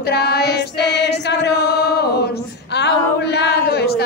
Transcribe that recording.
Contra estes cabróns, a un lado está.